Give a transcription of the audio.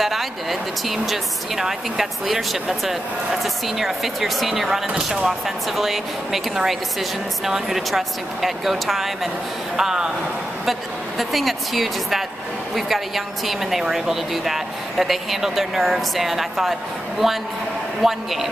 That I did. The team just, I think that's leadership. That's a senior, a fifth-year senior running the show offensively, making the right decisions, knowing who to trust at go time. And but the thing that's huge is that we've got a young team and they were able to do that, that they handled their nerves. And I thought one game.